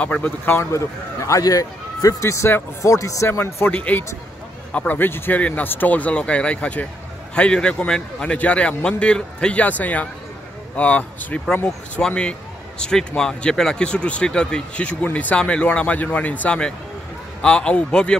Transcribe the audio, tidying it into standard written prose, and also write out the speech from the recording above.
આપણે બધું ખાવાનું બધું. આજે 57, 47, 48 આપણા વેજીટેરિયનના સ્ટોલ્સ એ લોકોએ રાખ્યા છે. Highly recommend. અને જ્યારે આ મંદિર થઈ જશે અહીંયા શ્રી પ્રમુખ સ્વામી સ્ટ્રીટમાં, જે પહેલાં કિસુટુ સ્ટ્રીટ હતી, શિશુકુંડની સામે, લોહાણા મહાજનવાડીની સામે, આ આવું ભવ્ય.